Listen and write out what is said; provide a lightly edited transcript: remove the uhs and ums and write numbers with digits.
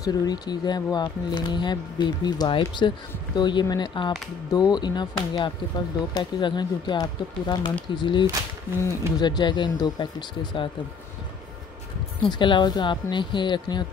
ज़रूरी चीज़ है वो आपने लेनी है बेबी वाइप्स। तो ये मैंने आप दो इनफ होंगे आपके पास, दो पैकेट रखना क्योंकि आपका पूरा मंथ इजीली गुजर जाएगा इन दो पैकेट्स के साथ। इसके अलावा जो आपने रखने होते।